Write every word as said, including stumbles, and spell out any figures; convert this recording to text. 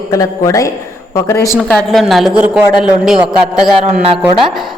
ఒక్కరికి కూడా ఒక రేషన్ కార్డులో నలుగురు కోడళ్ళు ఉండి ఒక అత్తగారు ఉన్నా కూడా.